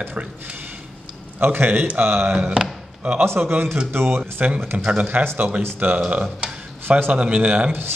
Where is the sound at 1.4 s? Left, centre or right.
Right.